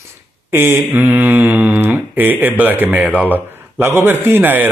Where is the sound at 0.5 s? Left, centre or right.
Right.